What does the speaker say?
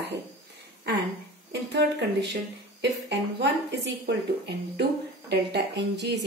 आहे. And in third condition, if N1 is equal to N2, delta Ng is